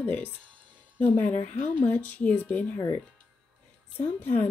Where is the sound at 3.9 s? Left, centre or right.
Left.